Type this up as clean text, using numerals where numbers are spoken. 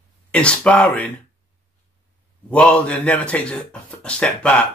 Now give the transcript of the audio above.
Inspiring, Wilder never takes a step back.